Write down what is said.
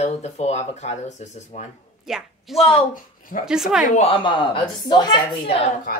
The 4 avocados, this is one. Yeah. Just Whoa. One. Just one. I'll just slice every the avocado.